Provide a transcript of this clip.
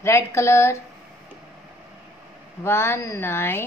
Red color 1 9.